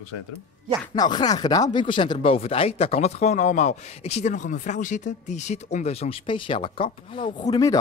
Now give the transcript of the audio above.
Winkelcentrum. Ja, nou graag gedaan. Winkelcentrum Boven het IJ, daar kan het gewoon allemaal. Ik zie er nog een mevrouw zitten, die zit onder zo'n speciale kap. Hallo, goedemiddag.